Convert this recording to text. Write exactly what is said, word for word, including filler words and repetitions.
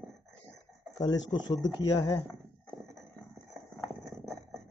कल इसको शुद्ध किया है।